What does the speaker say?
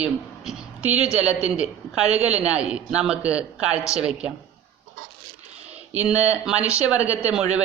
തിരുജലത്തിന്റെ കഴുകലിനായി നമുക്ക് കാഴ്ചവെക്കാം. ഇന്ന് മനുഷ്യവർഗത്തെ മുഴുവൻ.